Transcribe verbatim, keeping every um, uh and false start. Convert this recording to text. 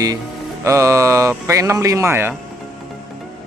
Eh, P enam lima ya.